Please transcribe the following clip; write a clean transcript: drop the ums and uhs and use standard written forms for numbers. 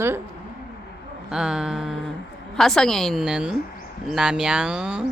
화성에 있는 남양.